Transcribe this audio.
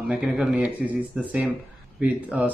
Mechanical knee axis is the same with